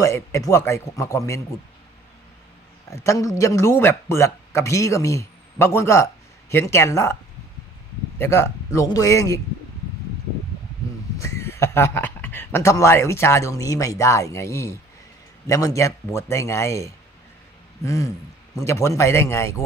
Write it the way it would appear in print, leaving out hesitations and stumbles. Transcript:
ไอ้พวกไอ้มาคอมเมนต์กู ทั้งยังรู้แบบเปลือกกระพี้ก็มี บางคนก็เห็นแก่นแล้ว แต่ก็หลงตัวเองอีก มันทำลายอวิชชาดวงนี้ไม่ได้ไง แล้วมึงจะหมดได้ไง มึงจะพ้นไปได้ไงกู